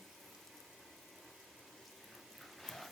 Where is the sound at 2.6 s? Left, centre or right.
Centre.